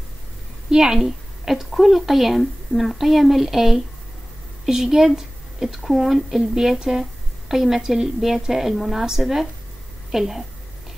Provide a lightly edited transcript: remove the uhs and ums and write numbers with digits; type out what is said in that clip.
يعني عند كل قيم من قيم ال A إيش قد تكون البيتا، قيمة البيتا المناسبة إلها.